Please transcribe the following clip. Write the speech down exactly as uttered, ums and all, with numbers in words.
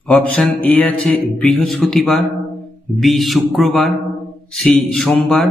Option A আছে বৃহস্পতিবার, B শুক্রবার, সি সোমবার।